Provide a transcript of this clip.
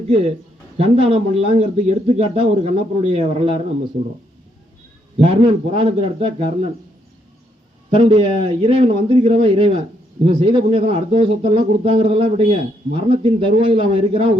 கண்தானம் பண்ணலாங்கிறதுக்கு எடுத்துக்காட்டா ஒரு கண்ணப்பனுடைய வரலாறு நம்ம சொல்றோம். கர்ணன் புராணத்தில் எடுத்தா கர்ணன் தன்னுடைய இறைவன் வந்திருக்கிறவன் இறைவன், இவன் செய்த புண்ணியத்தெல்லாம் அடுத்தவன் சொத்தெல்லாம் கொடுத்தாங்கிறதெல்லாம் விடுங்க, மரணத்தின் தருவாயில் அவன் இருக்கிறான்.